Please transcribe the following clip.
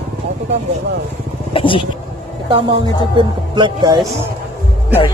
Aku kan nggak tahu. Kita mau ngicipin geblek, guys.